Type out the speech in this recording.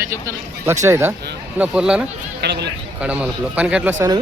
1,05,000 నా పొర్లానా? కడమలుపులో. పనికి ఎట్లా వస్తాను?